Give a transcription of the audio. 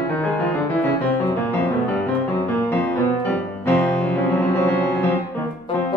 (no speech)